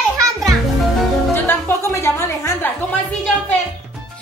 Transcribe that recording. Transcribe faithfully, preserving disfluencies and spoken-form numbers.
Alejandra. Yo tampoco me llamo Alejandra. ¿Cómo así, Jonfer?